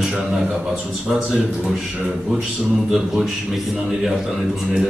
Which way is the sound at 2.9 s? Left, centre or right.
Centre.